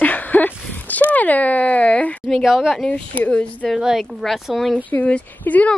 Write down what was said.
Cheddar. Miguel got new shoes. They're like wrestling shoes. He's gonna